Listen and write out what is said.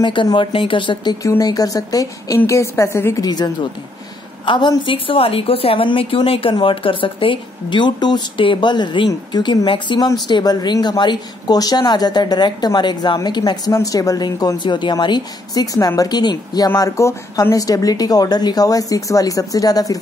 में कन्वर्ट नहीं कर सकते। क्यों नहीं कर सकते? इनके स्पेसिफिक रीजंस होते हैं। अब हम 6 वाली को 7 में क्यों नहीं कन्वर्ट कर सकते? Due to stable ring, क्योंकि maximum stable ring हमारी क्वेश्चन आ जाता है डायरेक्ट हमारे एग्जाम में कि maximum stable ring कौन सी होती है हमारी 6 मेंबर की रिंग। ये हमारे को हमने स्टेबिलिटी का ऑर्डर लिखा हुआ है, 6 वाली सबसे ज्यादा, फिर।